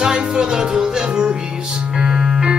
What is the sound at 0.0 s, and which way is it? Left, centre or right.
Music, right.